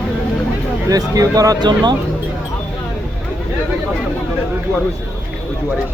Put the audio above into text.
Rescue করার জন্য। জোয়ার হয়েছে, ওই জোয়ারে।